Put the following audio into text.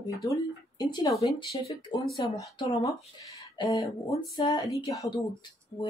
بيدل انت لو بنت شافك أنثى محترمة وأنثى ليكي حدود.